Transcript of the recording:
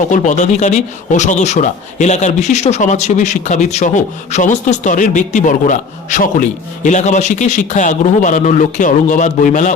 সকল পদাধিকারী ও সদস্যরা, এলাকার বিশিষ্ট সমাজসেবী, শিক্ষাবিদ সহ সমস্ত স্তরের ব্যক্তিবর্গরা সকলেই এলাকাবাসীকে শিক্ষায় আগ্রহ বাড়ানোর লক্ষ্যে ঔরঙ্গাবাদ বইমেলা।